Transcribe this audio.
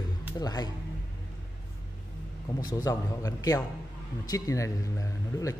Rất là hay. Có một số dòng thì họ gắn keo, nhưng mà chít như này là nó đỡ lệch.